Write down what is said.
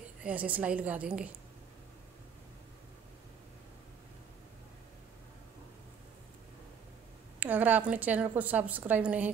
ऐसे सिलाई लगा देंगे। अगर आपने चैनल को सब्सक्राइब नहीं